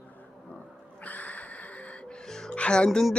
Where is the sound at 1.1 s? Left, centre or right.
Left.